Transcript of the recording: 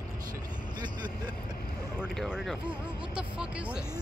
Shit. Where'd it go? Where'd it go? What the fuck is it?